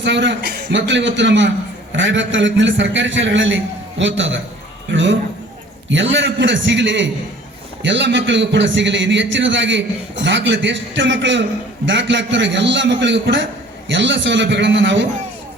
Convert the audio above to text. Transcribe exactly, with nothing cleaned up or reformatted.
ಸಾವಿರ ಮಕ್ಕಳು ಇವತ್ತು ನಮ್ಮ ರಾಯಬಾಗ್ ತಾಲೂಕಿನಲ್ಲಿ ಸರ್ಕಾರಿ ಶಾಲೆಗಳಲ್ಲಿ ಓದ್ತಾ ಇದ್ದಾರೆ. ಎಲ್ಲರೂ ಕೂಡ ಸಿಗಲಿ, ಎಲ್ಲ ಮಕ್ಕಳಿಗೂ ಕೂಡ ಸಿಗಲಿ. ಇನ್ನು ಹೆಚ್ಚಿನದಾಗಿ ದಾಖಲಾತಿ, ಎಷ್ಟು ಮಕ್ಕಳು ದಾಖಲಾಗ್ತಾರೋ ಎಲ್ಲ ಮಕ್ಕಳಿಗೂ ಕೂಡ ಎಲ್ಲ ಸೌಲಭ್ಯಗಳನ್ನು ನಾವು.